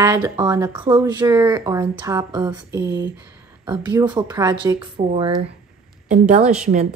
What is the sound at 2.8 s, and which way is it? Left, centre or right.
Speech, right.